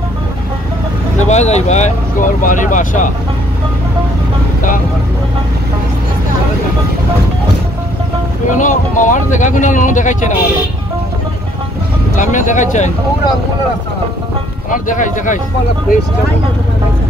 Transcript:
যেবায় যাইবায়, ঘর বাড়ি বাসা। তা কোনো মামার জায়গা কোনো দেখাইছে না আমারে। লামিয়া দেখাইছেন। আমার দেখাই, দেখাই।